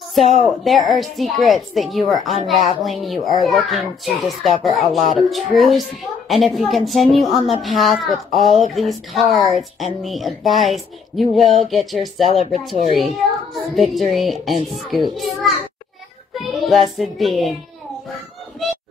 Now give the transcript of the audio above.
So there are secrets that you are unraveling. You are looking to discover a lot of truths. And if you continue on the path with all of these cards and the advice, you will get your celebratory victory and scoops. Blessed be.